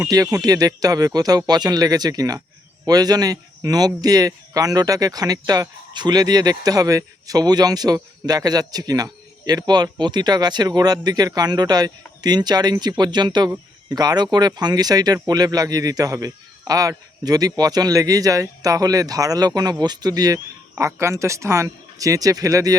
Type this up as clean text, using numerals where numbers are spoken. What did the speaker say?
খুঁটিয়ে খুঁটিয়ে দেখতে হবে কোথাও পচন লেগেছে কি না। প্রয়োজনে নখ দিয়ে কাণ্ডটাকে খানিকটা ছুলে দিয়ে দেখতে হবে সবুজ অংশ দেখা যাচ্ছে কি না। এরপর প্রতিটা গাছের গোড়ার দিকের কাণ্ডটায় 3-4 ইঞ্চি পর্যন্ত গাঢ় করে ফাঙ্গিসাইডের প্রলেপ লাগিয়ে দিতে হবে। আর যদি পচন লেগেই যায় তাহলে ধারালো কোনো বস্তু দিয়ে আক্রান্ত স্থান চেঁচে ফেলে দিয়ে।